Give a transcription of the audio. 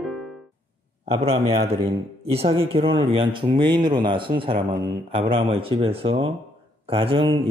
아브라함의 아들인 이삭의 결혼을 위한 중매인으로 나선 사람은 아브라함의 집에서 가정